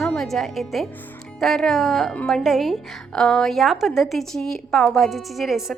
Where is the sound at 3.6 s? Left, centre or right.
Centre.